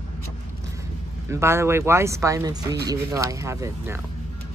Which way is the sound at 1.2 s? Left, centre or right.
Centre.